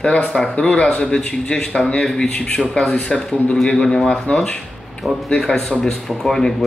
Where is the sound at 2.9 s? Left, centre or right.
Centre.